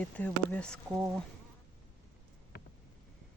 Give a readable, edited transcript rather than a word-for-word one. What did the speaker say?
Обов'язково.